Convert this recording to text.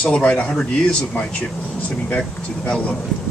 Celebrate 100 years of mateship, stepping back to the Battle of